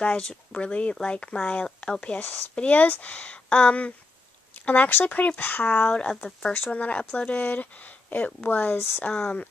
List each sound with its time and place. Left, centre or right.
0.6 s speech: left
2.1 s speech: left
2.5 s speech: left
4.6 s speech: left
5.9 s speech: centre
6.7 s speech: left
7.4 s speech: left
9.1 s speech: left